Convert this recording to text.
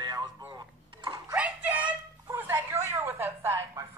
Day I was born. Christian! Who was that girl you were with outside? My